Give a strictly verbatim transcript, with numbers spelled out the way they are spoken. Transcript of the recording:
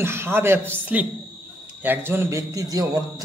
Half asleep, একজন ব্যক্তি যে অর্ধ।